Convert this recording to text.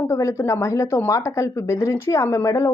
వెళుతున్న మహిళతో మాట కలిపి బెదిరించి ఆమె మెడలో